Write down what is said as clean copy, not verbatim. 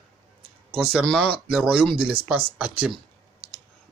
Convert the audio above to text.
Concernant les royaumes de l'espace Akyem.